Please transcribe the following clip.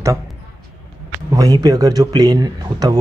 वहीं पे अगर जो प्लेन होता वो।